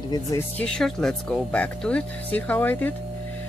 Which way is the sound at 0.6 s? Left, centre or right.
Centre.